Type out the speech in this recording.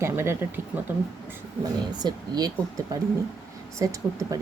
ক্যামেরাটা ঠিক মতন মানে সেট করতে পারিনি, সেট করতে পারিনি।